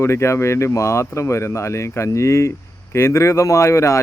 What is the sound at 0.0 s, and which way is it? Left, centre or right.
Speech, left.